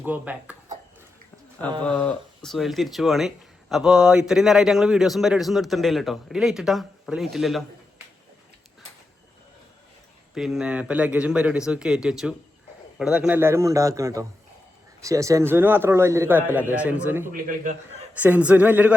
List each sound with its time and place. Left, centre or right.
0.0 s speech: centre
1.8 s speech: centre
10.3 s a man's voice: centre
17.3 s a man's voice: right
18.2 s speech: centre